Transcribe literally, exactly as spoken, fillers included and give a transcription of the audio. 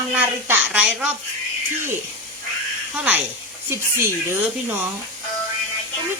นาริตะรายรอบที่ เท่าไหร่สิบสี่เด้อพี่น้อง บ่มี